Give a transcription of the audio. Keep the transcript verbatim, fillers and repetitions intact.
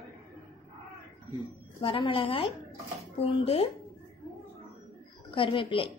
வரமிளகாய், பூண்டு, கருவேப்பிலை.